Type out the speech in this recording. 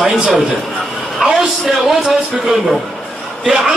Sein sollte. Aus der Urteilsbegründung der